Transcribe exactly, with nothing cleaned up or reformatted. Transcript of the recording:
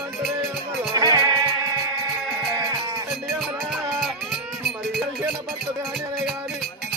మరి భర్త కానీ కానీ.